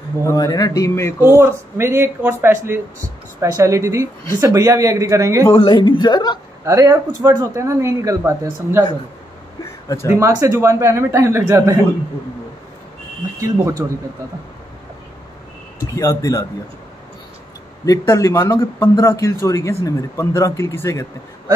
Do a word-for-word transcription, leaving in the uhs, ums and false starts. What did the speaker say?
हमारे ना टीम में एक और मेरी एक और स्पेशली स्पेशलिटी थी जिससे भैया भी एग्री करेंगे। बोला ही नहीं जा रहा। अरे यार कुछ वर्ड्स होते हैं ना नहीं निकल पाते हैं, समझा करो। अच्छा दिमाग से जुबान पे आने में टाइम लग जाता है। बोल बोल बोल। मैं किल बहुत चोरी करता था। याद दिला दिया। लिटरली मानो कि पंद्रह किल चोरी किए इसने मेरे। पंद्रह किल किसे कहते हैं?